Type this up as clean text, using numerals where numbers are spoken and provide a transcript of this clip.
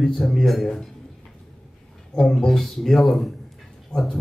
Лицемерия. Он был смелым.